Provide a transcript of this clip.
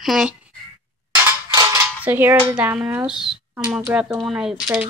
So here are the dominoes. I'm going to grab the one I